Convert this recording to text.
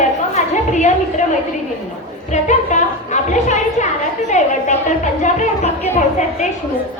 व माझ्या प्रिय मित्रमैत्रिणींनो, प्रथमतः आपल्या शाळेचे आराध्य दैवत डॉक्टर पंजाबराव उपाख्य भाऊसाहेब देशमुख.